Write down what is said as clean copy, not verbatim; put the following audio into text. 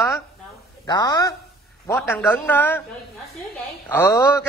Đó, boss đang đứng đó. Trời, nhỏ xíu vậy. Ừ.